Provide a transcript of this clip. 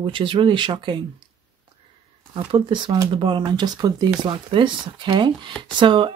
Which is really shocking. I'll put this one at the bottom and just put these like this, okay? So